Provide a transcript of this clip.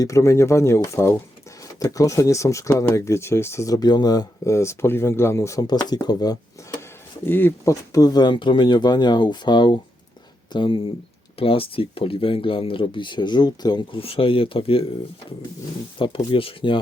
Promieniowanie UV. Te klosze nie są szklane, jak wiecie, jest to zrobione z poliwęglanu, są plastikowe. I pod wpływem promieniowania UV ten plastik, poliwęglan robi się żółty, on kruszeje, ta powierzchnia.